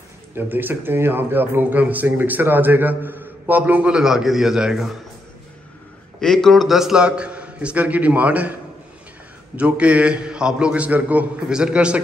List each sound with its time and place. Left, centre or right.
0.3 s speech: right; by 4.9 s centre
6.2 s a man's voice: centre
9.6 s a man's voice: centre